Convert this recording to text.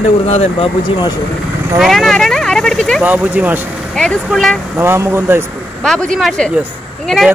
എന്റെ ഗുരുനാഥൻ ബാബുജി മാഷ്. ആരാ പഠിപ്പിച്ചത്? ബാബുജി മാഷ്. ഏത് സ്കൂളിലെ? നവാമുകുന്ദ ഹൈസ്കൂൾ. ബാബുജി മാഷ്. യെസ്. ഇങ്ങനെ.